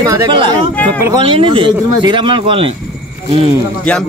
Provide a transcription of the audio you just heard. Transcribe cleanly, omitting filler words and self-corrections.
చుప్పల colony అండి ఇది, శ్రీరామనాథ colony.